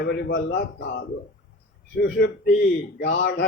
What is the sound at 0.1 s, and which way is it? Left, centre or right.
A man's voice, left.